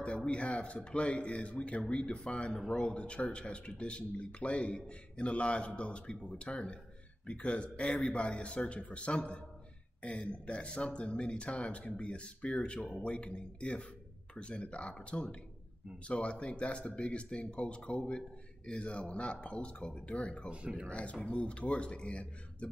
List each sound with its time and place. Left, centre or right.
0.3 s speech: left
20.4 s speech: right
20.9 s speech: left